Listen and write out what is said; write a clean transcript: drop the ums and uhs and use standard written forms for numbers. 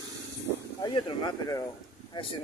Hay otro más, pero ese no.